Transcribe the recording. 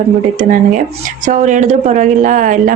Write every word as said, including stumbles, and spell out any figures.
ಬಂದ್ಬಿಟ್ಟಿತ್ತು ನನಗೆ. ಸೊ ಅವ್ರು ಹೇಳಿದ್ರು, ಪರವಾಗಿಲ್ಲ ಎಲ್ಲ.